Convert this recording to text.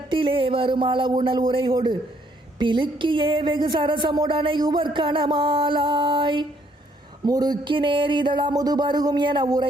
வரும் அளவுணல் உரைகொடு பிலுக்கியே வெகு சரசமுடனை உவர் கணமாலாய் முறுக்கி நேரிதழ அமுது பருகும் என உரை.